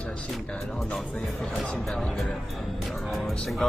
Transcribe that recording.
常性感，然后脑子也非常性感的一个人，然后身高。